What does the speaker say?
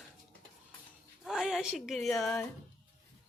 আয় আয়, শিগগিরই আয়।